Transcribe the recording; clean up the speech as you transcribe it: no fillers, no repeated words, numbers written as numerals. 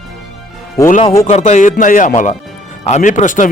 होला हो करता येत नाही आम्हाला. आम्ही प्रश्न.